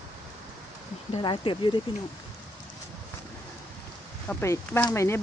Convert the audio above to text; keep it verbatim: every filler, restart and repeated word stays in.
ได้หลายเติบอยู่เด้พี่น้อง เอาไปวางไว้ใน